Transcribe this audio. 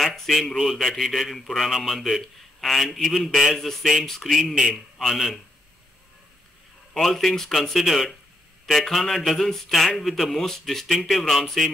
Same role that he did in Purana Mandir and even bears the same screen name, Anand. All things considered, Tehkhana doesn't stand with the most distinctive Ramsay